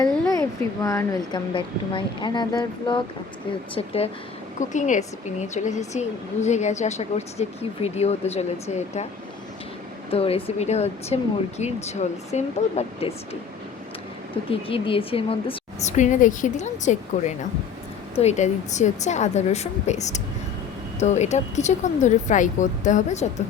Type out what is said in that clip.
Hello everyone, welcome back to my another blog. আজকে হচ্ছে একটা কুকিং রেসিপি নিয়ে চলে এসেছি। বুঝে গেছো আশা করছি যে কী ভিডিও হতে চলেছে এটা। তো রেসিপিটা হচ্ছে মুরগির ঝোল, simple but tasty. তো কী কী দিয়েছি এর মধ্যে স্ক্রিনে দেখিয়ে দিলাম, চেক করে নাও। তো এটা দিচ্ছি হচ্ছে আদা রসুন পেস্ট। তো এটা কিছুক্ষণ ধরে ফ্রাই করতে হবে যত।